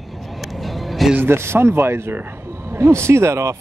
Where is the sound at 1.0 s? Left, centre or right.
Centre.